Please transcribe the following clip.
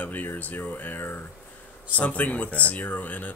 Or zero air. Something with zero in it.